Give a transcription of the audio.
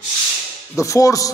The force.